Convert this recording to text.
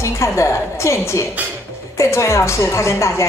精看的见解，更重要的是，他跟大家。